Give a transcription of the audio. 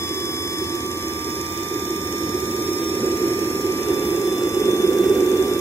(no speech)